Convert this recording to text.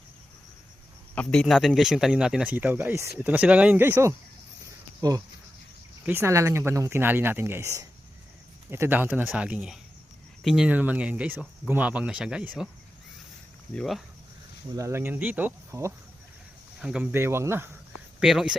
Update natin guys yung tanim natin na sitaw guys. Ito na sila ngayon guys oh. Oh. Guys, naalala nyo ba nung tinali natin guys? Ito dahon to ng saging eh. Tingnan nyo naman ngayon guys oh. Gumapang na siya guys oh. Di ba? Wala lang yan dito oh. Hanggang bewang na. Pero isa.